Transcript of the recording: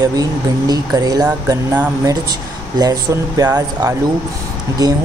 भिंडी, करेला, गन्ना, मिर्च, लहसुन, प्याज, आलू, गेहूं।